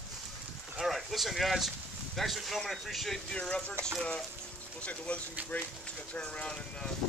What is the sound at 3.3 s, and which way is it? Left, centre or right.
Speech, left.